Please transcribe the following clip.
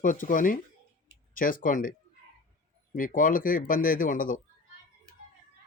తీసుకొచ్చుకొని చేసుకోండి. మీ కోళ్ళకి ఇబ్బంది ఏది ఉండదు.